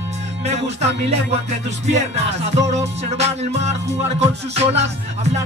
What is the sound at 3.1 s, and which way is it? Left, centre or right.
Music, right.